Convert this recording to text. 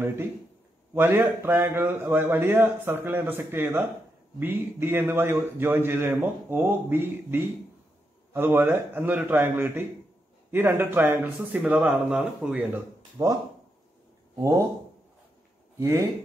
കിട്ടി. വലിയ ട്രയാങ്കിൾ, വലിയ സർക്കിളിനെ ഇന്റർസെക്ട് ചെയ്ത ബി ഡി എന്നിവ ജോയിൻ ചെയ്ത് കഴിയുമ്പോൾ OBD അതുപോലെ എന്നൊരു ട്രയാങ്കിൾ കിട്ടി. ഈ രണ്ട് ട്രയാങ്കിൾസ് സിമിലർ ആണെന്നാണ് പ്രൂവ് ചെയ്യേണ്ടത്. അപ്പോൾ OA.